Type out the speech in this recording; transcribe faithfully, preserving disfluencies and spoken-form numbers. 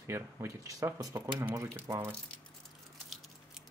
В этих часах вы спокойно можете плавать.